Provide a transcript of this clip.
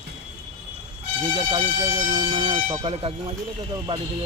যে যার কাজে মানে সকালে কাকিমা ছিল তো বাড়ি থেকে।